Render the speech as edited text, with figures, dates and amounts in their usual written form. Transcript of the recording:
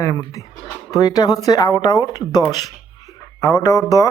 মধ্যে। তো এটা হচ্ছে out out 10, out out 10।